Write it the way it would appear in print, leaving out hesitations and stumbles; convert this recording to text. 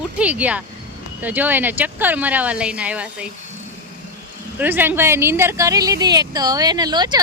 ઉઠી ગયા તો જો એને ચક્કર મરાવા લઈને આવ્યા છે. કૃષાંગભાઈ નીંદર કરી લીધી એક તો, હવે એને લોચો.